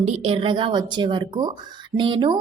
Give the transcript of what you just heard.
ఎర్రగా వచ్చే వరకు నేను.